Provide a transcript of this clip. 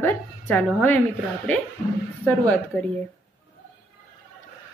ચાલો હવે મિત્રો આપણે શરૂઆત કરીએ.